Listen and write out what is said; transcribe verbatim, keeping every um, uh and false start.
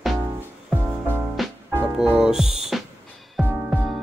Tapos,